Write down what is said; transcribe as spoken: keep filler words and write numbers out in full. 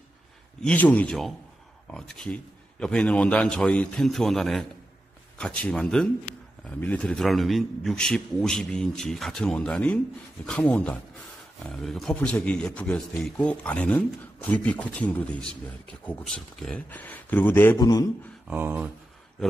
이 종이죠. 어, 특히 옆에 있는 원단, 저희 텐트 원단에 같이 만든 밀리터리 두랄루민 육십, 오십이 인치 같은 원단인 camo 원단. 그리고 퍼플색이 예쁘게 돼 있고 안에는 구릿빛 코팅으로 돼 있습니다. 이렇게 고급스럽게. 그리고 내부는, 어,